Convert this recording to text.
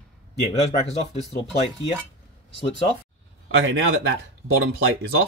Yeah, with those brackets off, this little plate here slips off. Okay, now that that bottom plate is off,